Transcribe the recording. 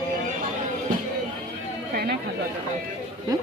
काय नाही खात आता.